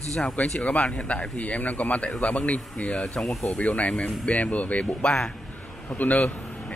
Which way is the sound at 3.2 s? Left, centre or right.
Centre.